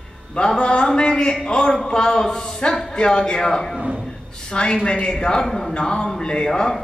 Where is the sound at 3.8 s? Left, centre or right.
Right.